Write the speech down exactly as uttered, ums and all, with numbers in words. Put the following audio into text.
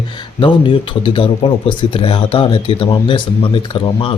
નવનિયુક્ત હોદ્દેદારો પણ ઉપસ્થિત રહ્યા હતા અને તે તમામને સન્માનિત કરવામાં આવ્યા.